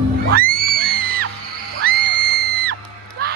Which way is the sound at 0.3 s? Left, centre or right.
Right.